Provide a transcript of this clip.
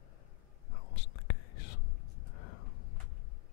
That wasn't the case. Um.